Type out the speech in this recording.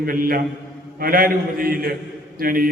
എല്ലാം പാലാരൂപതയിൽ ഞാൻ ഈ